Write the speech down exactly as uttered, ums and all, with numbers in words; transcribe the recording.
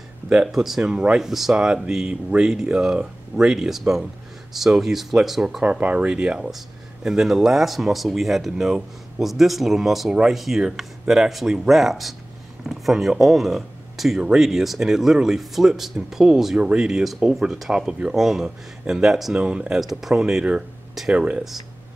That puts him right beside the radi- uh, radius bone. So he's flexor carpi radialis. And then the last muscle we had to know was this little muscle right here that actually wraps from your ulna to your radius, and it literally flips and pulls your radius over the top of your ulna, and that's known as the pronator teres.